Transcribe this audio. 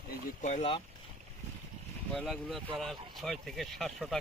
এই যে কয়লাগুলো তারা 600 থেকে 700 টাকা।